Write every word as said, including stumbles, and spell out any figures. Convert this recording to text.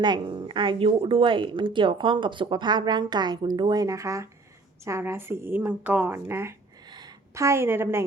หน่งอายุด้วย มันเกี่ยวข้องกับสุขภาพร่างกายคุณด้วยนะคะ ชาวราศีมังกรนะ ไพ่ในตำแหน่ง